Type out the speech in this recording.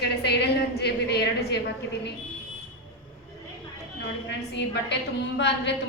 ಈ ಕಡೆ ಸೈಡಲ್ಲಿ ಒಂದು ಜೇಬಿದೆ, ಎರಡು ಜೇಬ್ ಹಾಕಿದ್ದೀನಿ ನೋಡಿ ಫ್ರೆಂಡ್ಸ್. ಈ ಬಟ್ಟೆ ತುಂಬ ಅಂದರೆ ತುಂಬ.